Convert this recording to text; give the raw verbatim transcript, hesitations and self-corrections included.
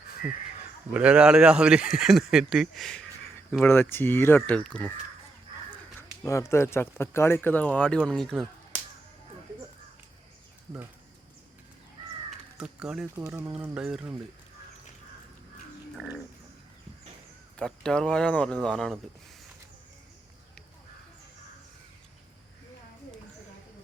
ഇവിടെ ഒരാൾ രാവിലെ എഴുന്നേറ്റ് ഇവിടെ ദാ ചീര ഇട്ടെടുക്കുന്നു. അടുത്ത ച- തക്കാളിയൊക്കെ ഇതാ വാടി ഉണങ്ങിക്കണ്. ഇതാ. തക്കാളിയൊക്കെ ഓരോന്നിങ്ങനെ ഉണ്ടായി വരുന്നുണ്ട്. കറ്റാർ വാഴ എന്ന് പറയുന്ന സാധനമാണിത്.